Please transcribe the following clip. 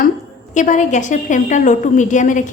এবারে গ্যাসের ফ্লেমটা লো টু মিডিয়ামে রেখে।